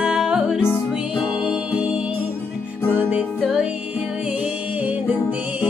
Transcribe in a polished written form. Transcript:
How to swim, but they throw you in the deep.